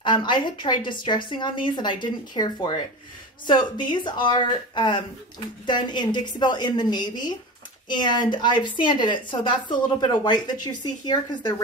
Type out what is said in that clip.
I had tried distressing on these and I didn't care for it. So these are done in Dixiebelle in the navy, and I've sanded it. So that's the little bit of white that you see here because they're